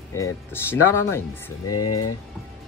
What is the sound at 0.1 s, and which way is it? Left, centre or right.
Speech, centre.